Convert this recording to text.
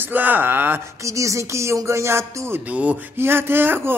Lá que dizem que iam ganhar tudo e até agora.